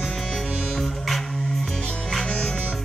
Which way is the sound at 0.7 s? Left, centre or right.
Centre.